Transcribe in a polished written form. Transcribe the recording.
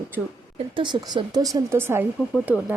ఎంతో సుఖ సంతోషాలతో సాగిపోతూ ఉన్నారు.